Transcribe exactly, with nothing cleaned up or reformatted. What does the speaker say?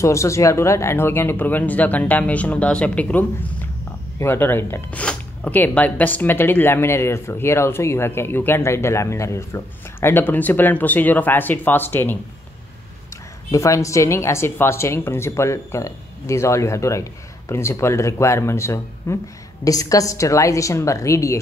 Sources you have to write, and how can you prevent the contamination of the aseptic room, you have to write that. Okay, by best method is laminar airflow. Here also you have you can write the laminar airflow. Write the principle and procedure of acid fast staining. Define staining, acid fast staining, principle, uh, these all you have to write. Principle, requirements. Hmm? Discuss sterilization by radiation.